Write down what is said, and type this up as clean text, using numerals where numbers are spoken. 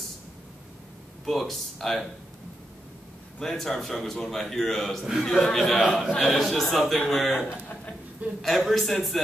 Books, Lance Armstrong was one of my heroes, and he let me down. And it's just something where ever since then,